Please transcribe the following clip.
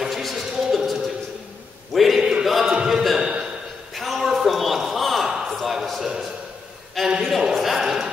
Jesus told them to do, waiting for God to give them power from on high, the Bible says. And you know what happened.